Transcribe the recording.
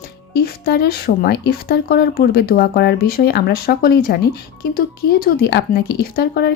ইফতারের সময় ইফতার করার পূর্বে দোয়া করার বিষয়ে আমরা সকলেই জানি, কিন্তু কেউ যদি আপনাকে ইফতার করার